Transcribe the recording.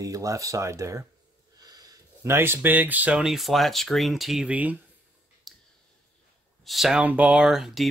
The left side there. Nice big Sony flat screen TV. Sound bar,